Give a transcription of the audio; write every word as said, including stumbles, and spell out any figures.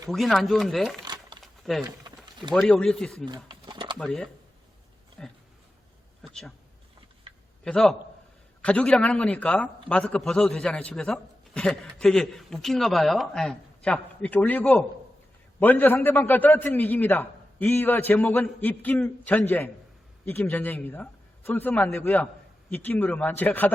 보기는 안 좋은데, 네, 머리에 올릴 수 있습니다. 머리에. 네, 그렇죠. 그래서 가족이랑 하는 거니까 마스크 벗어도 되잖아요, 집에서. 네, 되게 웃긴가 봐요. 네. 자, 이렇게 올리고 먼저 상대방 걸 떨어뜨리면 이깁니다. 이거 제목은 입김 전쟁. 입김 전쟁입니다. 손 쓰면 안 되고요. 입김으로만 제가 가다.